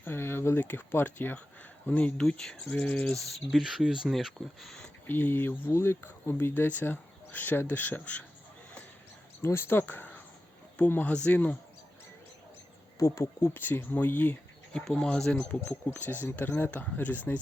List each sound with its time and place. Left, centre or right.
0.0 s speech: left
1.9 s speech: left
2.3 s speech: centre
2.8 s speech: left
3.2 s speech: centre
4.1 s speech: centre
5.0 s speech: left
5.7 s speech: left
9.4 s speech: left
13.0 s speech: left
13.5 s speech: left
14.7 s speech: centre
16.0 s speech: left